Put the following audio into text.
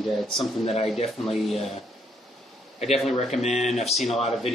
It's something that I definitely recommend. I've seen a lot of videos.